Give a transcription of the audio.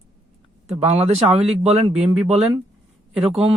তো বাংলাদেশে আওয়ামী লীগ বলেন, বিএনপি বলেন, এরকম।